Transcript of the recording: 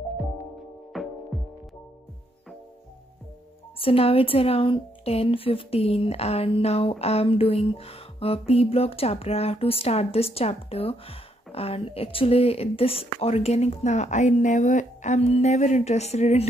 So now it's around 10:15 and now I'm doing a P block chapter. I have to start this chapter, and actually this organic now I'm never interested in.